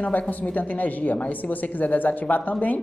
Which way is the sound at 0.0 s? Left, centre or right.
Left.